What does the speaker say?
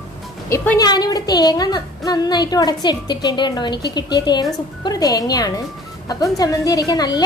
ഇപ്പോൾ ഞാനിവിടെ തേങ്ങ നന്നായിട്ട് ഉടച്ചെടുത്തിട്ടുണ്ട് കേട്ടോ. എനിക്ക് കിട്ടിയ തേങ്ങ സൂപ്പർ തേങ്ങയാണ്. അപ്പം ചമ്മന്തി അരയ്ക്കാൻ നല്ല